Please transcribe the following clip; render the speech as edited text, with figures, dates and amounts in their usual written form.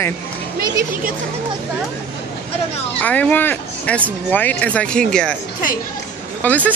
Maybe if you get something like that. I don't know. I want as white as I can get. Okay. Oh, this is